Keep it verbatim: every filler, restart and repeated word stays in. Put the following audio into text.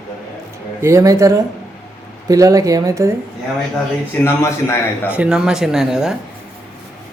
ఏమవుతారు పిల్లలకి? ఏమవుతుంది? ఏమైతుంది? చిన్నమ్మ చిన్న ఆయన అవుతారు. చిన్నమ్మ చిన్నాయన కదా.